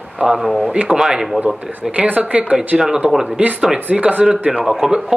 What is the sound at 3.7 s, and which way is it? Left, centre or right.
Speech, right.